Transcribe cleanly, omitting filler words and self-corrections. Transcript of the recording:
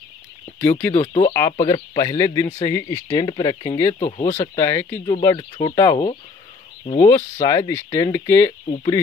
क्योंकि दोस्तों आप अगर पहले दिन से ही स्टैंड पर रखेंगे तो हो सकता है कि जो बर्ड छोटा हो वो शायद स्टैंड के ऊपरी।